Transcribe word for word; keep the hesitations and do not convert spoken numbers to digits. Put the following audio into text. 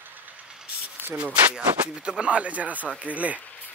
चलो भाई आरती भी तो बना ले जरा सा अकेले।